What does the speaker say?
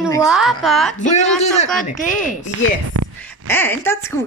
What? We'll do that next. This. Yes. And that's good.